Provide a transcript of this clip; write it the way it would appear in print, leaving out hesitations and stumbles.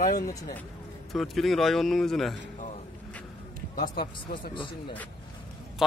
Rayonning ichine. To'rtko'ling rayonining o'zine. Доставка si bo'lsa ichida.